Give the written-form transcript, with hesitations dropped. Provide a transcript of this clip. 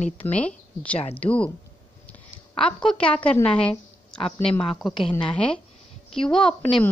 गणित में जादू। आपको क्या करना है? अपने माँ को कहना है कि वो अपने।